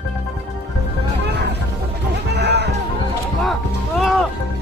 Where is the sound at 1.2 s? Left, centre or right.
Right.